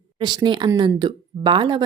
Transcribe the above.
ಪ್ರಶ್ನೆ 11. ಬಾಲ.